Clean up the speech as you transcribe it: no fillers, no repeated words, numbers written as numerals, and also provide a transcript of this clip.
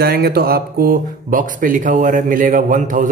जाएंगे तो आपको बॉक्स पे लिखा हुआ मिलेगा 1000।